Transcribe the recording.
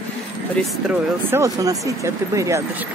Пристроился. Вот у нас, видите, АТБ рядышком.